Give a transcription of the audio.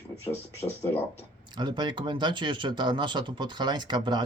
Przez te lata. Ale panie komendancie, jeszcze ta nasza tu podhalańska brać.